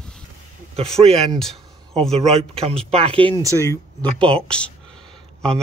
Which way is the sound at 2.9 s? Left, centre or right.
Right.